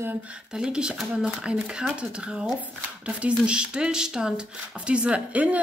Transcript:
Da lege ich aber noch eine Karte drauf und auf diesen Stillstand, auf diese